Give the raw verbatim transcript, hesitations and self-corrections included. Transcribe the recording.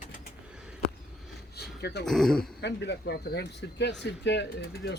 Sirkete koyuyorum. Hem black water hem sirke. Sirke e, biliyorsunuz.